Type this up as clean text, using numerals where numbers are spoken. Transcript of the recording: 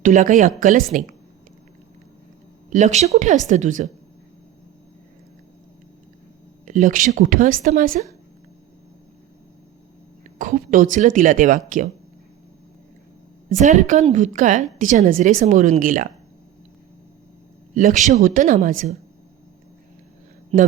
तुला काही अक्कलच नाही. लक्ष कुठे असतं तुझं? लक्ष कुठं असतं माझं? खूप टोचलं तिला ते वाक्य. झरकन भूतकाळ तिच्या नजरेसमोरून गेला. लक्ष होतं ना माझं.